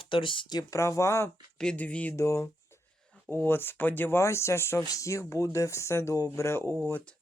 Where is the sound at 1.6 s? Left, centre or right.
Centre.